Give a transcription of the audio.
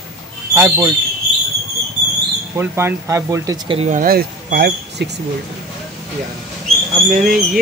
5 volt, 4.5 voltage करीब आ रहा है, 5-6 वोल्ट आ रहा है। अब मैंने ये।